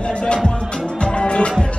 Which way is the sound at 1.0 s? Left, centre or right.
Left.